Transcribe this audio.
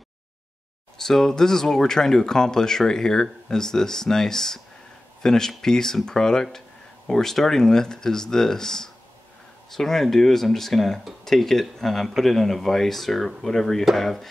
So this is what we're trying to accomplish right here, is this nice finished piece and product. What we're starting with is this. So what I'm going to do is I'm just going to take it, put it in a vise or whatever you have.